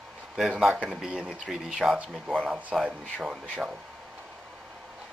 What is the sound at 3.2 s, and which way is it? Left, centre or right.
Speech, centre.